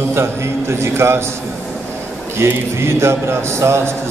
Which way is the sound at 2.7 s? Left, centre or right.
Right.